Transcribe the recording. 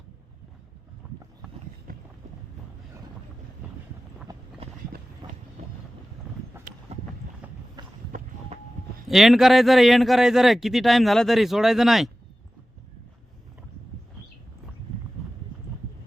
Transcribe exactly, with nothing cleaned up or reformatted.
End करायचं रे, end करायचं रे. किती टाइम झाला तरी सोडायचं नाही.